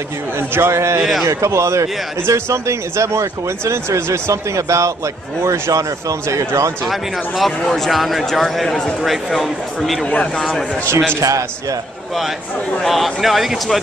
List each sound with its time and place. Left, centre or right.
0.6 s a man's voice: right
6.9 s speech: centre
10.0 s a man's voice: left
11.1 s speech: right
12.8 s speech: centre